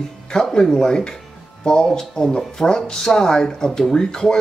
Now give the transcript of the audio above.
Coupling link falls on the front side of the recoil.